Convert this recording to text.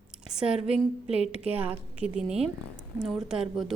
Serving ಪ್ಲೇಟ್ಗೆ ಹಾಕಿದ್ದೀನಿ, ನೋಡ್ತಾ ಇರ್ಬೋದು.